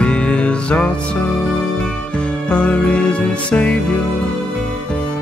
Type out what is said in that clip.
Is also a risen Savior.